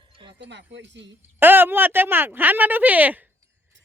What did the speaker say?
ตัวหมากเพื่ออีสี เออมัวแต่หมักหันมาดูพี่